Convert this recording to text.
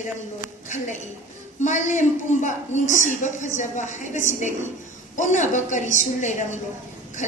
ꯂꯩꯔꯝꯂꯣꯏ ꯈꯜꯂꯛꯏ꯫ ꯃꯥꯂꯦꯝ ꯄꯨꯝꯕ ꯅꯨꯡꯁꯤꯕ ꯐꯖꯕ ꯍꯥꯏꯕꯁꯤꯗꯒꯤ ꯑꯣꯟꯅꯕ ꯀꯔꯤꯁꯨ ꯂꯩꯔꯝꯂꯣꯏ꯫